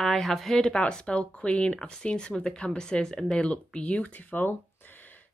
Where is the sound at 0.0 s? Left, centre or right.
Centre.